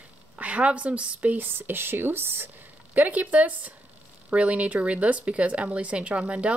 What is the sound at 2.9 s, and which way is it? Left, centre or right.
Speech, right.